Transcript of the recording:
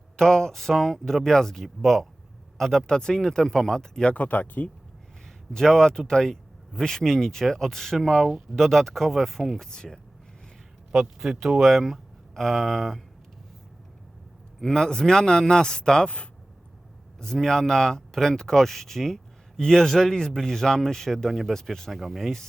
To są drobiazgi, bo adaptacyjny tempomat jako taki działa tutaj wyśmienicie, otrzymał dodatkowe funkcje pod tytułem zmiana nastaw, zmiana prędkości, jeżeli zbliżamy się do niebezpiecznego miejsca.